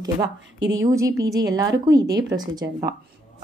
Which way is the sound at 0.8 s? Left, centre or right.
Centre.